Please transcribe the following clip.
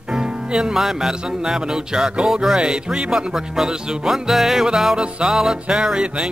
In my Madison Avenue charcoal gray, three-button Brooks Brothers suit one day without a solitary thing.